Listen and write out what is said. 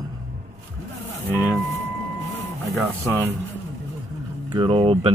And I got some good old